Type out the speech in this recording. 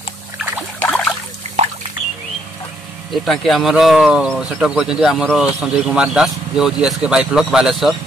ଏ ଟାଙ୍କି ଆମର ସେଟଅପ୍ କରିଛନ୍ତି ଆମର ସଞ୍ଜୟ କୁମାର ଦାସ, ଯିଏ ହେଉଛି SK ବାଇଫ୍ଲକ୍, ବାଲେଶ୍ୱର।